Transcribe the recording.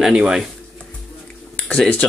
anyway, because it is just